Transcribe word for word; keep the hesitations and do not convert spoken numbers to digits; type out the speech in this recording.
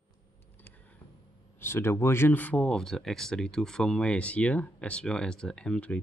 So the version four of the X thirty-two firmware is here, as well as the M thirty.